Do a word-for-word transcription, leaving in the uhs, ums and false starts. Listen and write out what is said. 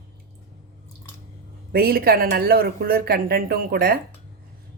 வெயிலுக்கான நல்ல ஒரு குளிர் கண்டென்ட்டும் கூட.